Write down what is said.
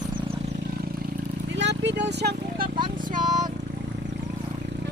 Dilapi daw siyang kung kabang siyang.